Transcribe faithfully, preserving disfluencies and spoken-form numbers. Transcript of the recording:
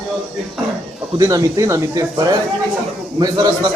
А куди нам іти? Нам іти вперед. Ми зараз.